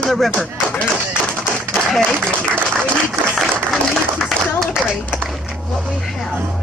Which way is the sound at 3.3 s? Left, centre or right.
Centre.